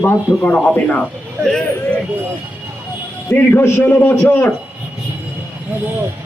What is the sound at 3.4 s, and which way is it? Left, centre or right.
Speech, left.